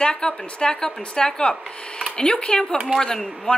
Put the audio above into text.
Stack up and stack up and stack up. And you can put more than one.